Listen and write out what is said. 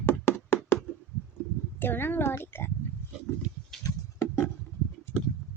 เดี๋ยวนั่งรอดีกว่า